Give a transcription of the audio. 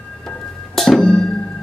(no speech)